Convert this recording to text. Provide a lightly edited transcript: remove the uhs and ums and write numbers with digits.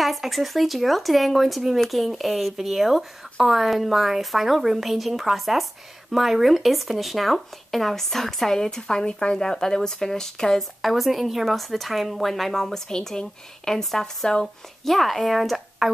Guys, XXLG Girl. Today I'm going to be making a video on my final room painting process. My room is finished now, and I was so excited to finally find out that it was finished because I wasn't in here most of the time when my mom was painting and stuff. So yeah, and I